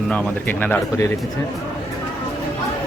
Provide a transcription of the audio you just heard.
আমাদেরকে এখানে দাঁড় করিয়ে রেখেছে।